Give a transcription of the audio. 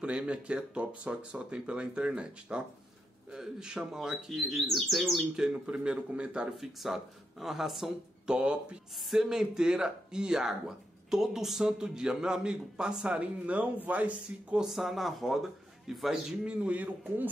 Premia, que é top, só que só tem pela internet, tá? Chama lá que tem um link aí no primeiro comentário fixado. É uma ração top, sementeira e água. Todo santo dia. Meu amigo, passarinho não vai se coçar na roda e vai diminuir o consumo.